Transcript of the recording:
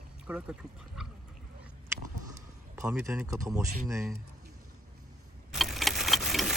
그렇게 좋지. 밤이 되니까 더 멋있네.